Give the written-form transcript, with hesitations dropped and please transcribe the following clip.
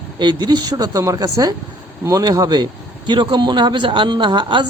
এই দৃশ্যটা তোমার কাছে মনে হবে। কীরকম মনে হবে? যে আন্নাহা।